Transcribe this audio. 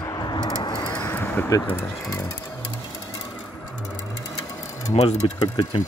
Опять она начинает. Может быть, как-то.